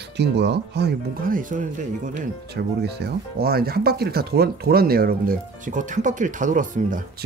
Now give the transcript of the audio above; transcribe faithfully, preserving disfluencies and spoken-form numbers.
죽인 거야? 아, 이거 뭔가 하나 있었는데 이거는 잘 모르겠어요. 와, 이제 한 바퀴를 다 돌았, 돌았네요, 여러분들. 지금 겉에 한 바퀴를 다 돌았습니다.